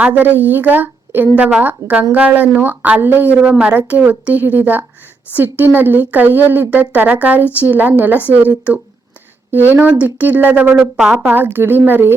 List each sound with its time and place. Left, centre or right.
0.0 s a woman's voice: centre
11.2 s a woman's voice: right